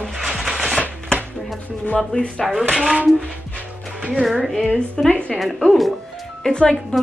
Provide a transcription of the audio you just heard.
We have some lovely styrofoam. Here is the nightstand. Ooh, it's like the